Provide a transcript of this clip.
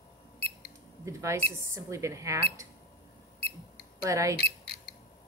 The device has simply been hacked, but I